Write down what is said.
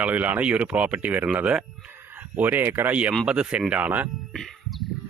അളവിലാണ് ഈ ഒരു പ്രോപ്പർട്ടി വരുന്നത്. 1 ഏക്കർ 80 സെൻറ്റാണ്.